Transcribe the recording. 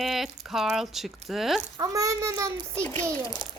Carl çıktı. Ama en önemlisi Gale.